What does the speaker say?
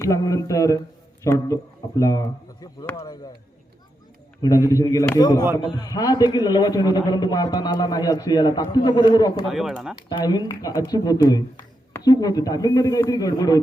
लागल्यानंतर शॉट आपला मिडाच्या दिशेने गेला चेंडू. आता मग हा देखील ललवा चेंडू होता, परंतु मारताना आला नाही अक्षय याला. ताकदीचा बरोबर वापर, टायमिंग अचूक होतोय, चूक होते, टायमिंग मध्ये काहीतरी गडबड होते.